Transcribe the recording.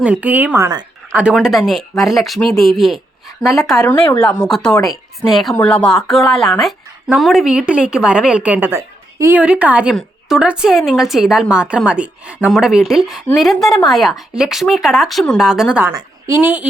നിൽക്കുകയുമാണ്. അതുകൊണ്ട് തന്നെ വരലക്ഷ്മി ദേവിയെ നല്ല കരുണയുള്ള മുഖത്തോടെ സ്നേഹമുള്ള വാക്കുകളാലാണ് നമ്മുടെ വീട്ടിലേക്ക് വരവേൽക്കേണ്ടത്. ഈ ഒരു കാര്യം തുടർച്ചയായി നിങ്ങൾ ചെയ്താൽ മാത്രം മതി, നമ്മുടെ വീട്ടിൽ നിരന്തരമായ ലക്ഷ്മി കടാക്ഷമുണ്ടാകുന്നതാണ്. ഇനി.